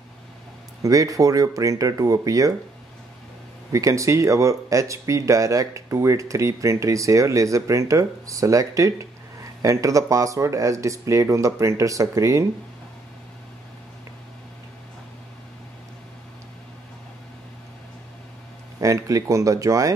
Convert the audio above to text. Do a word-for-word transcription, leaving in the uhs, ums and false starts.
Wait for your printer to appear. We can see our H P Direct two eight three printer is here, laser printer. Select it, enter the password as displayed on the printer screen and click on the join.